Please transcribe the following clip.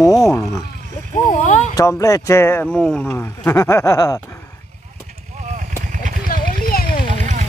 Trong lê chè mù.